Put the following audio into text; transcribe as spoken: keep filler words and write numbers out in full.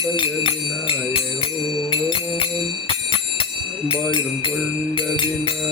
விநாயகோம். அம்பாயிரம் கொண்ட விநாயகா.